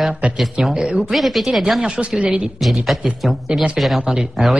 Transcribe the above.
Pas de question. Vous pouvez répéter la dernière chose que vous avez dit? J'ai dit pas de question. C'est bien ce que j'avais entendu. Alors.